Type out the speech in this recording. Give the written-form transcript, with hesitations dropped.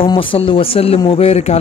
اللهم صل وسلم وبارك على.